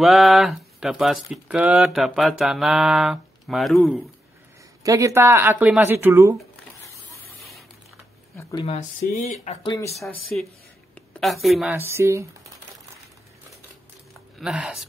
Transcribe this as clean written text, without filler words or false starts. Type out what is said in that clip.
Dapat stiker, dapat channa maru. Oke, kita aklimasi dulu. Aklimasi. Nah,